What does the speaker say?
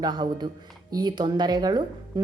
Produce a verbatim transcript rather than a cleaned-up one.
ಹೌದು. ಈ ತೊಂದರೆಗಳು.